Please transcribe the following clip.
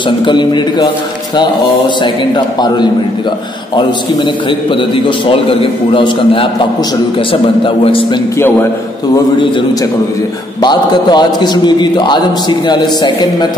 Shankar limited का था और सेकंड था पारो लिमिटेड का, और उसकी मैंने खरीद पद्धति को सॉल्व करके पूरा उसका नया पाकू शेड्यूल कैसे बनता है वो एक्सप्लेन किया हुआ है, तो वो वीडियो जरूर चेक कर लीजिए। बात करता हूँ आज की वीडियो की, तो आज हम सीखने वाले सेकंड मेथड।